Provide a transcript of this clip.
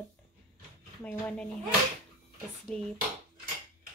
My 1.5 asleep.